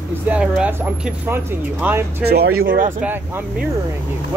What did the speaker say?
Is that harassment? I'm confronting you. I am turning. So are you harassing? Back. I'm mirroring you.